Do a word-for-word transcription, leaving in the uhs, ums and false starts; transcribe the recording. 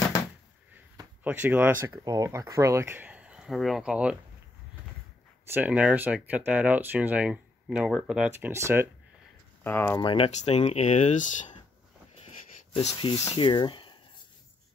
Plexiglass or acrylic, whatever you want to call it, sitting there, so I cut that out as soon as I know where, where that's gonna sit. Uh, my next thing is this piece here.